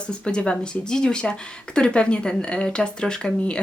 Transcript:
Spodziewamy się dzidziusia, który pewnie ten czas troszkę mi